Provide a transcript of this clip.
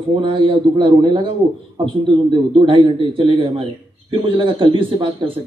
Phone आ गया, दुखड़ा रोने लगा वो। अब सुनते सुनते वो 2-2.5 घंटे चले गए हमारे। फिर मुझे लगा कल भी इससे बात कर सकते।